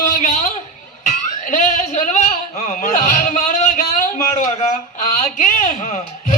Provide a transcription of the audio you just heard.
ಮಾಡುವಾಗ ಲೇ, ಸುಲಭ. ನಾನು ಮಾಡುವಾಗ ಮಾಡುವಾಗ ಆಕೆ.